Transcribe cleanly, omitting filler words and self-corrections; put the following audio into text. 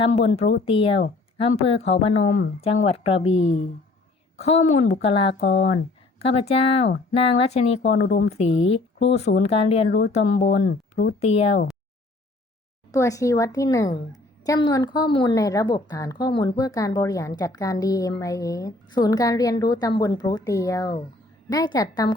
ตำบลพรุเตียว อำเภอเขาพนม จังหวัดกระบี่ ข้อมูลบุคลากร ข้าพเจ้า นางรัชนีกรอุดมศรี ครูศูนย์การเรียนรู้ตำบลพรุเตียว ตัวชี้วัดที่ 1 จำนวนข้อมูลในระบบฐานข้อมูลเพื่อการบริหารจัดการ DMIS ศูนย์การเรียนรู้ตำบลพรุเตียว ได้จัดทำ